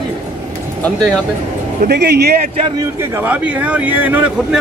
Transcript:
हम थे यहाँ पे। तो देखिए ये HR news के गवाह भी हैं और ये इन्होंने खुद ने।